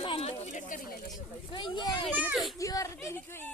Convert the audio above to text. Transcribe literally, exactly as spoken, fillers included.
വയ്യേ, പറഞ്ഞിട്ട് എനിക്ക്.